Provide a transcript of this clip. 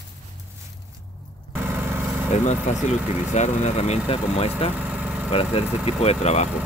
Es más fácil utilizar una herramienta como esta para hacer este tipo de trabajo.